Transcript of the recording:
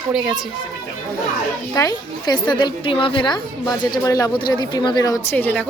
পড়ে গেছে। তাই ফেস্তা দেল প্রিমাভেরা বা যেটা বলে লাবোত্রিয়া দি প্রিমাভেরা হচ্ছে এই যে দেখো।